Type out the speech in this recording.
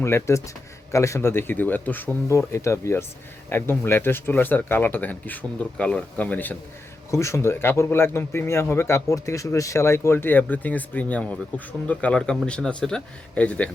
Latest কালেকশনটা দেখিয়ে দেবো। এত সুন্দর এটা ভিউয়ার্স, একদম লেটেস্ট চলে আসছে। আর কালারটা দেখেন কি সুন্দর কালার কম্বিনেশন, খুবই সুন্দর। কাপড়গুলো একদম প্রিমিয়াম হবে, কাপড় থেকে শুরু করে সেলাই quality everything is premium হবে। খুব সুন্দর কালার কম্বিনেশন আছে এটা। এই যে দেখেন।